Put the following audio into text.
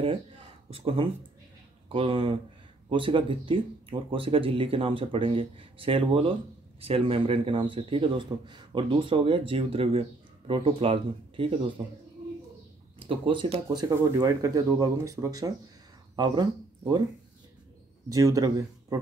है उसको हम कोशिका भित्ति और कोशिका झिल्ली के नाम से पढ़ेंगे, सेल वॉल और सेल मेम्ब्रेन के नाम से, ठीक है दोस्तों। और दूसरा हो गया जीव द्रव्य, प्रोटोप्लाज्म, ठीक है दोस्तों। तो कोशिका को डिवाइड करते हैं दो भागों में, सुरक्षा आवरण और जीव द्रव्य।